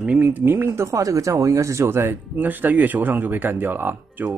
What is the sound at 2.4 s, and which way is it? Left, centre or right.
Speech, right.